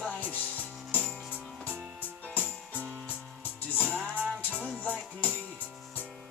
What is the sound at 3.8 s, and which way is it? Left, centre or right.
Music, right.